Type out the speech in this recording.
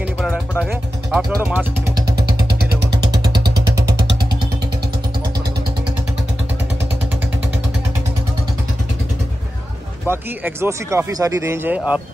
नहीं पटाखे, आप थोड़ा मार सकते हो। ये देखो, बाकी एग्जॉस्ट की काफ़ी सारी रेंज है, आप।